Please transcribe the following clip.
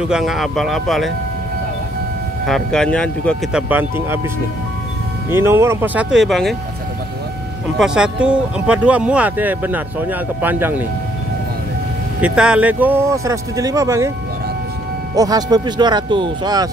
Juga nggak abal-abal ya. Harganya juga kita banting habis nih. Ini nomor 41 ya Bang ya. 41 42 muat ya, benar. Soalnya agak panjang nih. Kita Lego 175 Bang ya. 200. Oh, khas pepis 200. Wah,